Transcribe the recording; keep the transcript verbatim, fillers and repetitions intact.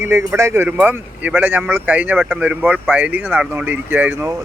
ഇവിടേക്ക് വരുമ്പം ഇവിടെ നമ്മൾ കഴിഞ്ഞ വട്ടം വരുമ്പോൾ പൈലിങ് നടന്നുകൊണ്ടിരിക്കുകയായിരുന്നു.